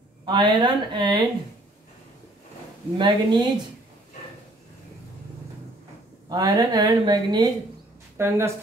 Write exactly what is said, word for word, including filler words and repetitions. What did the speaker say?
Iron and manganese, iron and manganese tungsten.